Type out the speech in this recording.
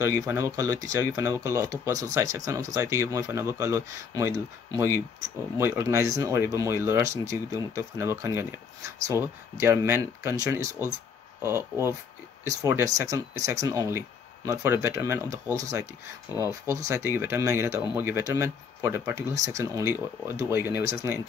ꯗꯣꯛꯇꯔꯒꯤ ꯐꯅꯕ ꯈꯜꯂꯣꯏ, ꯇꯤꯆꯔꯒꯤ ꯐꯅꯕ ꯈꯜꯂꯣꯏ, ꯑꯇꯣꯞꯄ society, section of ꯁꯣꯁꯥꯏꯇꯤꯒꯤ ꯃꯣꯏ ꯐꯅꯕ ꯈꯜꯂꯣꯏ꯫ ꯃꯣꯏ ꯑꯣꯔꯒꯅꯥꯏꯖꯦꯁꯟ ꯑꯣꯏꯔꯤꯕ ꯃꯣꯏ ꯂꯣꯌꯔꯁꯤꯡꯁꯤꯒꯤꯗꯃꯛꯇ ꯐꯅꯕ ꯈꯟꯒꯅꯦꯕ꯫ So their main concern is for their section only, not for the betterment of the whole society. Whole society betterment ꯅꯠꯇꯕ, ꯃꯣꯏꯒꯤ betterment for the particular section only ꯑꯗꯨ ꯑꯣꯏꯒꯅꯦꯕ sectional.